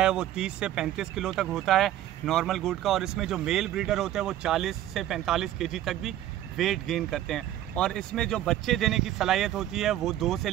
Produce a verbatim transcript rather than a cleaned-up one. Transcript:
है वो तीस से पैंतीस किलो तक होता है नॉर्मल गोट का, और इसमें जो मेल ब्रीडर होते हैं वो चालीस से पैंतालीस के जी तक भी वेट गेन करते हैं। और इसमें जो बच्चे देने की सलाहियत होती है वो दो से।